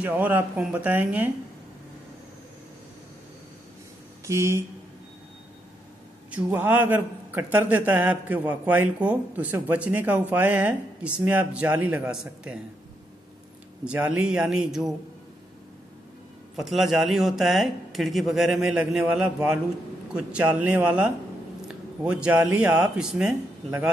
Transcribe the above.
और आपको हम बताएंगे कि चूहा अगर कतर देता है आपके कॉइल को तो उसे बचने का उपाय है, इसमें आप जाली लगा सकते हैं। जाली यानी जो पतला जाली होता है खिड़की वगैरह में लगने वाला, बालू को चालने वाला, वो जाली आप इसमें लगा।